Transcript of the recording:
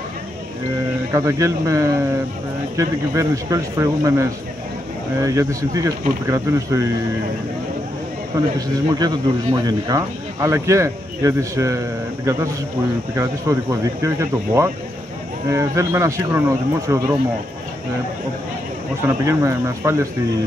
Καταγγέλνουμε και την κυβέρνηση και όλες τις προηγούμενες για τις συνθήκες που επικρατούν στον επισιτισμό και τον τουρισμό γενικά, αλλά και για την κατάσταση που επικρατεί στο οδικό δίκτυο και το ΒΟΑΚ. Θέλουμε ένα σύγχρονο δημόσιο δρόμο ώστε να πηγαίνουμε με ασφάλεια στη